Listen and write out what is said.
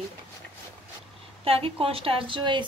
ताकि कॉर्नस्टार्च जो है।